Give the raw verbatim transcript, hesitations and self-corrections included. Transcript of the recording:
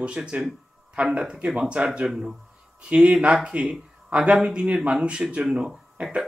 বসেছেন ঠান্ডা থেকে বাঁচার জন্য। খেয়ে না খেয়ে আগামী দিনের মানুষের জন্য একটা।